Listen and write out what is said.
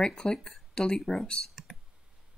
Right-click, delete rows.